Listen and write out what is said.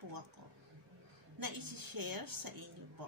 Po ako na isi-share sa inyo po.